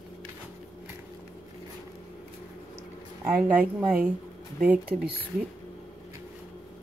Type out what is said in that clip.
I like my bake to be sweet.